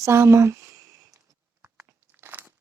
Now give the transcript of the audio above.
Сама.